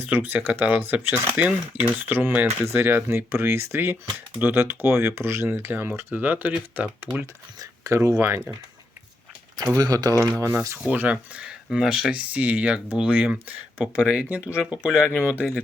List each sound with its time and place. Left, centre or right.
0.0 s speech: right
2.6 s speech: right
7.9 s speech: right
9.7 s speech: right
10.8 s speech: centre